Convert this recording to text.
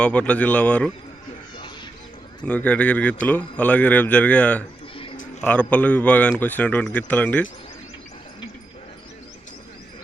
బాపట్ల జిల్లా వారు new category గిత్తలు. అలాగే రేపు జరిగే ఆరుపల్లి విభాగానికి వచ్చినటువంటి గిత్తలండి.